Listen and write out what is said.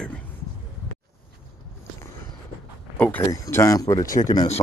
Okay, time for the chicken and